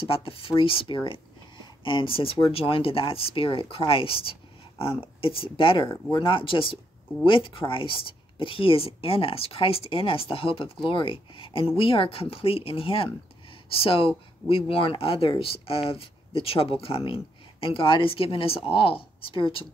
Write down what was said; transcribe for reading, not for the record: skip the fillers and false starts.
About the free spirit. And since we're joined to that spirit, Christ, it's better. We're not just with Christ, but he is in us, Christ in us, the hope of glory. And we are complete in him. So we warn others of the trouble coming. And God has given us all spiritual